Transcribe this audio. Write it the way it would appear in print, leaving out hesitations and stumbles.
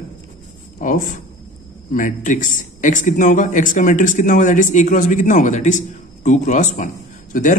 Of matrix X कितना होगा, x का मैट्रिक्स कितना होगा, that is A cross B कितना होगा, that is 2 cross 1। So.